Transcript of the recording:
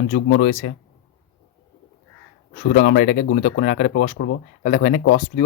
যুগ্ম রয়েছে, সুতরাং আমরা এটাকে গুণিতক কোণের আকারে প্রকাশ করব। তাহলে দেখো, এখানে cos to the